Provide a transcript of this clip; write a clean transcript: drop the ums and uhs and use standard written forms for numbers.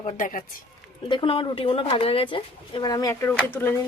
আবার দেখাচ্ছি। দেখুন আমার রুটিগুলো ভাজা হয়ে গেছে। এবার আমি একটা রুটি তুলে নিলাম।